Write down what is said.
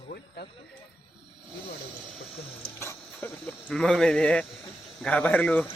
मग मी घाबरलो.